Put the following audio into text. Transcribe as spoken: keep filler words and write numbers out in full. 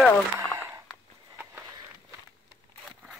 Go.